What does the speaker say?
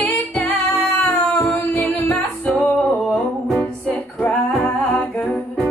Deep down in my soul, said, cry, girl.